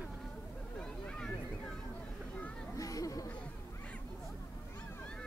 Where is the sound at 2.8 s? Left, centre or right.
Left.